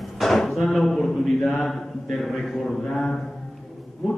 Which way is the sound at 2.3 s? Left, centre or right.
Centre.